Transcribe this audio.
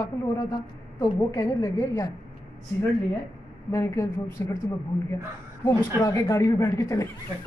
दाखिल हो रहा था, तो वो कहने लगे, यार सिगरेट लिया है? मैंने कहा, वो सिगरेट तो मैं भूल गया। वो मुस्कुरा के गाड़ी में बैठ के चले।